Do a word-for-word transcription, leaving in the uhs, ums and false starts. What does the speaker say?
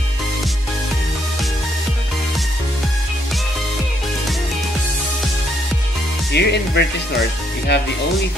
Here in Vertis North, we have the only